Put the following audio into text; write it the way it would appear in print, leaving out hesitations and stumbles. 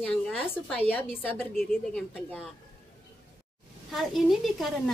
Penyangga supaya bisa berdiri dengan tegak. Hal ini dikarenakan